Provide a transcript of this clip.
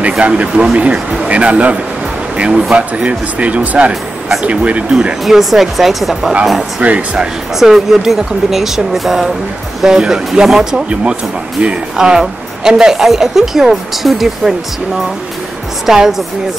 They got me, they brought me here, and I love it. And we're about to hit the stage on Saturday. I can't wait to do that. You're so excited about that. I'm very excited about So you're doing a combination with the Yamoto? Yamoto Band, yeah. And I think you're of two different styles of music.